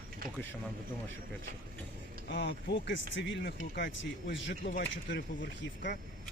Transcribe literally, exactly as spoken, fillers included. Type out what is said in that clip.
Поки що нам відомо, що п'ять шахедів. А поки з цивільних локацій, ось житлова чотириповерхівка.